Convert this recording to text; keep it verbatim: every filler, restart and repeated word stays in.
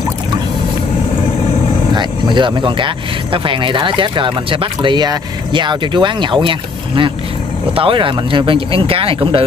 Đấy, mình gom mấy con cá. Cá phèn này đã nó chết rồi, mình sẽ bắt đi uh, giao cho chú bán nhậu nha. Buổi tối rồi mình sẽ mấy con cá này cũng được.